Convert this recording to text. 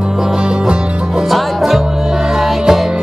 I told her I get.